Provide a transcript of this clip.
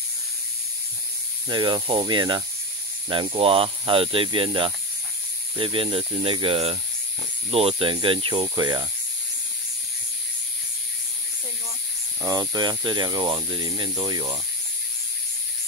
那个后面呢，南瓜，还有这边的，这边的是那个洛神跟秋葵啊。哦，对啊，这两个网子里面都有啊。